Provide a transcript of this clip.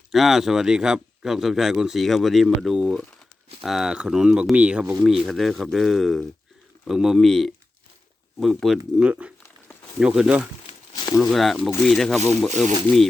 สวัสดีครับช่องสมชายคนสีครับวันนี้มาดู ขนุนบักมี่ครับบักมี่ครับเด้อครับเด้อ เบิ่งบักมี่ เบิ่งเปิด ยกขึ้นเด้อ มันยกขึ้นละบักมี่นะครับเบิ่งบักมี่